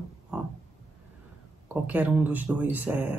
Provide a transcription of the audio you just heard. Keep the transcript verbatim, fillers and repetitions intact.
Ó. Qualquer um dos dois é.